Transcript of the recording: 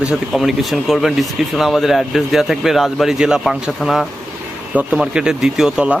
সাথে কমিউনিকেশন করবেন। ডিসক্রিপশনে আমাদের অ্যাড্রেস দেওয়া থাকবে, রাজবাড়ী জেলা, পাংশা থানা, দত্ত মার্কেটের দ্বিতীয় তলা।